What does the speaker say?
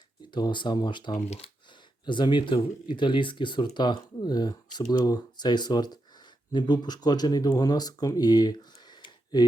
І того самого штамбу. Замітив, італійські сорта, особливо цей сорт, не був пошкоджений довгоносиком і.